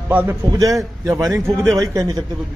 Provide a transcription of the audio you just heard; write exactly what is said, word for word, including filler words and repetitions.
बाद में फूक जाए या वायरिंग फूक दे भाई, कह नहीं सकते कुछ।